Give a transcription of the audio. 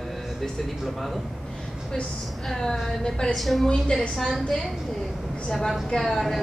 De este diplomado? Pues me pareció muy interesante, porque se abarca.